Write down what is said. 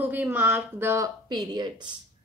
Do we mark the periods?